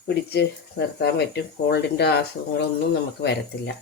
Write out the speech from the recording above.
പിടിച്ച് നിർത്താൻ പറ്റും. കോൾഡിൻ്റെ അസുഖങ്ങളൊന്നും നമുക്ക് വരത്തില്ല.